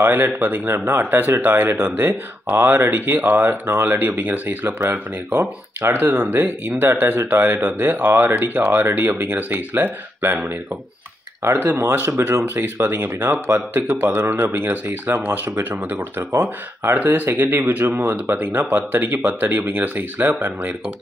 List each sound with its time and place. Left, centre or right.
0.0 s speech: right
1.8 s speech: right
5.9 s speech: right
6.3 s speech: right